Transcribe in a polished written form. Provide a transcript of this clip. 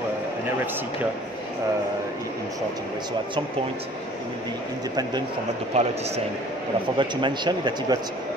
An RF seeker in front. Anyway. So at some point, it will be independent from what the pilot is saying. But I forgot to mention that he got